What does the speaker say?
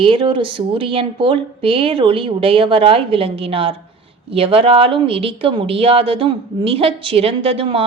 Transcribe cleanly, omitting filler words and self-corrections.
வேறொரு சூரியன் போல் பேரொளியுடையவராய் விளங்கினார். எவராலும் இடிக்க முடியாததும் மிகச் சிறந்ததுமான.